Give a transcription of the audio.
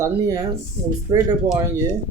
தண்ணியை ஒரு ஸ்ப்ரே டப்பா வாங்கி.